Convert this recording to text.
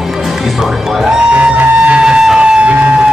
Y sobre todas las cosas.